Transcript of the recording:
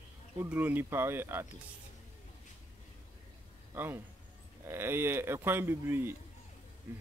Wo draw nipa a, woyɛ artist. Ɔho, ɛyɛ ɛkwan bebree.